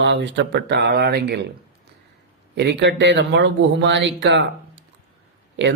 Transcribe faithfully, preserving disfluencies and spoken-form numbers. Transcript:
അള്ളാഹു ഇഷ്ടപ്പെട്ട ആളാണെങ്കിൽ ഇരിക്കട്ടെ, നമ്മളും ബഹുമാനിക്ക.